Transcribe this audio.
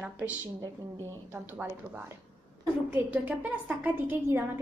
A prescindere, quindi tanto vale provare. Il trucchetto è che appena staccate i cake da una